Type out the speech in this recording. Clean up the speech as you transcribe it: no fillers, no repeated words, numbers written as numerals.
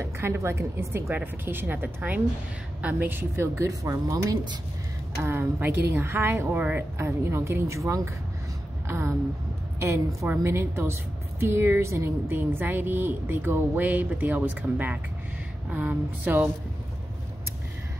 Kind of like an instant gratification at the time, makes you feel good for a moment by getting a high or getting drunk. And for a minute, those fears and the anxiety, they go away, but they always come back. So